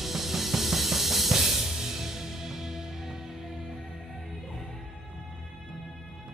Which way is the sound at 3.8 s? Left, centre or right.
Centre.